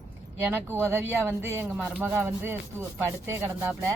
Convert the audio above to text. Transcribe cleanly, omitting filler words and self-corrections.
எனக்கு உதவியாக வந்து எங்கள் மருமகா வந்து படுத்தே கிடந்தாப்புல.